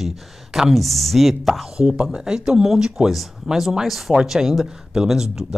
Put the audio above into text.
camiseta, roupa, aí tem um monte de coisa. Mas o mais forte ainda, pelo menos